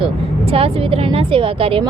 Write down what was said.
છાસ વિતરણના સેવા કાર્યમાં.